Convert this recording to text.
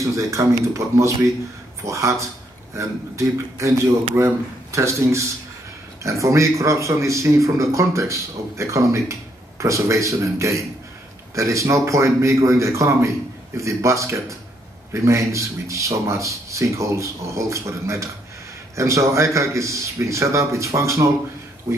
They're coming to Port Moresby for heart and deep angiogram testings. And for me, corruption is seen from the context of economic preservation and gain. There is no point me growing the economy if the basket remains with so much sinkholes or holes for that matter. And so ICAC is being set up, it's functional. We